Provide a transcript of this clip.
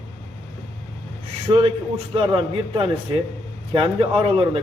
Şuradaki uçlardan bir tanesi kendi aralarında.